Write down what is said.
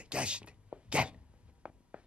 Gel şimdi. Gel.